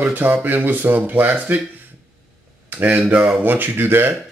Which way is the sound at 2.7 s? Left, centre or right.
Right.